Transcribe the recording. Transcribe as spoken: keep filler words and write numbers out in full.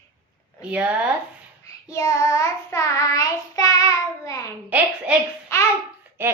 S S I seven. X X. X.